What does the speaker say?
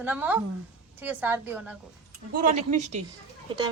না মো? ঠিক আছে, আর দিও না গুড়। গুড় অনেক মিষ্টি। এটা।